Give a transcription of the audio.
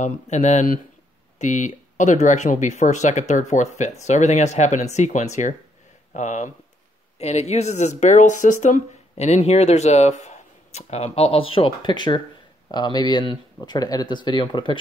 And then the other direction will be first, second, third, fourth, fifth. So everything has to happen in sequence here. And it uses this barrel system, and in here there's a, I'll show a picture, maybe I'll try to edit this video and put a picture.